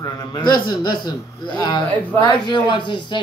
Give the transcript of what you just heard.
Listen. Roger wants to say.